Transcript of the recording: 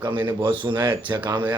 का मैंने बहुत सुना है, अच्छा काम है।